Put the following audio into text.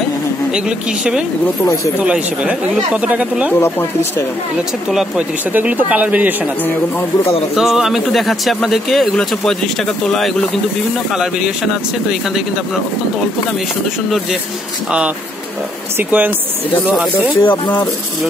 এগুলো কি হিসেবে? এগুলো তোলা হিসেবে। তোলা হিসেবে। হ্যাঁ, এগুলো কত টাকা তোলা? তোলা 35 টাকা। এগুলো হচ্ছে তোলা 35 টাকা। তো এগুলো তো কালার ভেরিয়েশন আছে। হ্যাঁ, অনেকগুলো কালার আছে। তো আমি একটু দেখাচ্ছি আপনাদেরকে, এগুলো হচ্ছে 35 টাকা তোলা। এগুলো কিন্তু বিভিন্ন কালার ভেরিয়েশন আছে। তো এখান থেকে কিন্তু আপনার অত্যন্ত অল্প দামে সুন্দর সুন্দর যে সিকোয়েন্স গুলো আছে, এটা হচ্ছে আপনার।